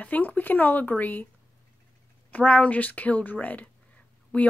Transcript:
I think we can all agree brown just killed red. We